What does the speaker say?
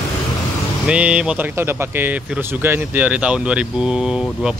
Ini motor kita udah pakai virus juga, ini dari tahun 2020.